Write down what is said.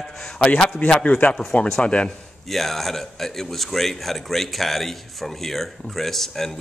You have to be happy with that performance, huh, Dan? Yeah, it was great. Had a great caddy from here, Chris, and